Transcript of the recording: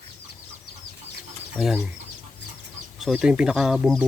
Ayan. So ito yung pinaka.